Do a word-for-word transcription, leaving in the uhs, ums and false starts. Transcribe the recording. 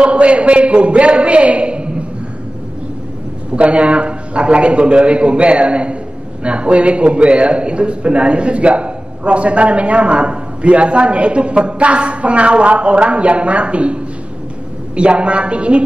Wewe gombel piye? Bukannya laki-laki gombel wewe gombel nih. Nah, wewe gombel itu sebenarnya itu juga roh setan yang menyamar. Biasanya itu bekas pengawal orang yang mati. Yang mati ini.